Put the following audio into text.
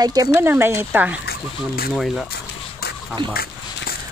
เก็บเงินจั่งใดนี่ตา เก็บเงินหน่วยละ 5 บาท